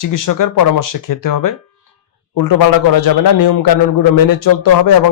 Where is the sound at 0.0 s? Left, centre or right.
Left.